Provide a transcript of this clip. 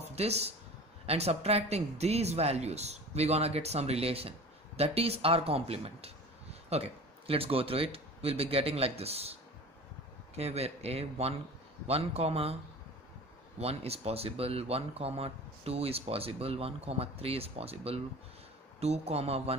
This and subtracting these values, we're gonna get some relation. That is R complement. Okay, let's go through it. We'll be getting like this. Okay, where A 1 1 comma 1 is possible, 1 comma 2 is possible, 1 comma 3 is possible, 2 comma 1.